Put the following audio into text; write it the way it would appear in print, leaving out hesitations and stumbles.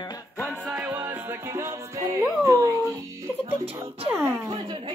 Once I was the king of Spades. Hello! Look at the Chum Chum.